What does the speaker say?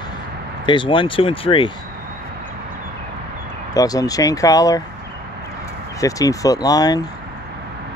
Days 1, 2, and 3. Dog's on the chain collar, 15-foot line.